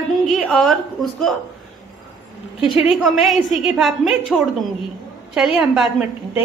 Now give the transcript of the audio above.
दूंगी और उसको खिचड़ी को मैं इसी के भाप में छोड़ दूंगी। चलिए हम बाद में।